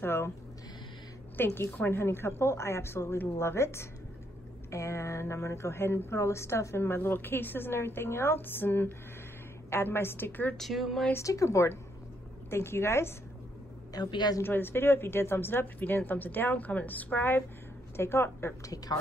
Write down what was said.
So thank you, Coin Honeycouple. I absolutely love it. And I'm gonna go ahead and put all the stuff in my little cases and everything else and add my sticker to my sticker board. Thank you guys. I hope you guys enjoyed this video. If you did, thumbs it up. If you didn't, thumbs it down. Comment, subscribe. Take care.